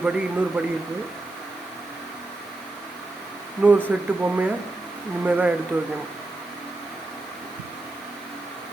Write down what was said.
படி இன்னொரு படி இருக்குது. இன்னொரு செட்டு பொம்மையை இனிமேல் தான் எடுத்து வைக்கணும்.